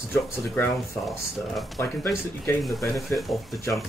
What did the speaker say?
To drop to the ground faster, I can basically gain the benefit of the jump.